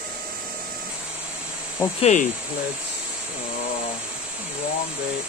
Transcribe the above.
Okay, let's run the